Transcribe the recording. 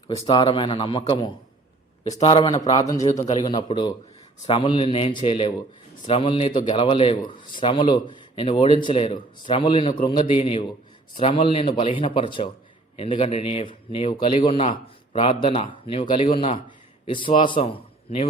విస్తారమైన నమ్మకము, విస్తారమైన ప్రార్థన జీవితం కలిగి ఉన్నప్పుడు శ్రమలు నిన్నేం చేయలేవు, శ్రమలు నీతో గెలవలేవు, శ్రమలు నిన్ను ఓడించలేరు, శ్రమలు నిన్ను కృంగదీయనీవు, శ్రమలు నిన్ను బలహీనపరచవు. ఎందుకంటే నీవు కలిగి ఉన్న ప్రార్థన, నీవు కలిగి ఉన్న విశ్వాసం, నీవు.